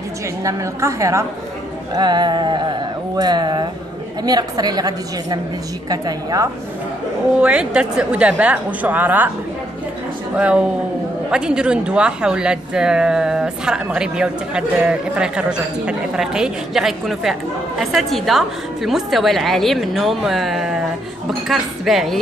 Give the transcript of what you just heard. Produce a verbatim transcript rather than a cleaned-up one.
تجي عندنا من القاهرة، آه، وأميرة قصري اللي غادي تجي عندنا من بلجيكا حتى هي، وعدة أدباء وشعراء. وغادي نديروا ندوه حول الصحراء المغربية والاتحاد الافريقي، الرجوع للاتحاد الافريقي، اللي غيكونوا فيها أساتذة في المستوى العالي، منهم بكار السباعي.